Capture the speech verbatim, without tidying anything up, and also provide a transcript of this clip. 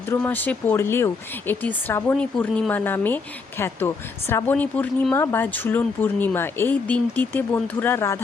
মাসে পড়লেও এটি শ্রাবণী পূর্ণিমা নামে খ্যাত। শ্রাবণী পূর্ণিমা বা ঝুলন পূর্ণিমা, এই দিনটিতে বন্ধুরা রাধা।